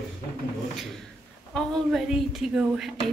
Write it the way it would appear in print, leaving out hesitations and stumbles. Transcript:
All ready to go.